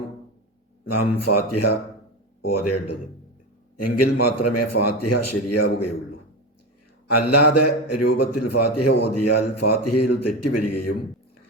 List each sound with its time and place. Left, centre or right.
0.9 s a man's voice: left
7.1 s a man's voice: left